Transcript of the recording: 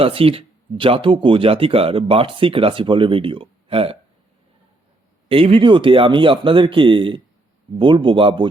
রাশির জাতক ও জাতিকার বার্ষিক রাশিফলের ভিডিও। হ্যাঁ, এই ভিডিওতে আমি আপনাদেরকে বলবো বা।